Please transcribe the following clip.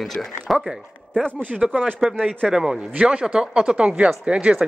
Okej, teraz musisz dokonać pewnej ceremonii. Wziąć oto tą gwiazdkę. Gdzie jest ta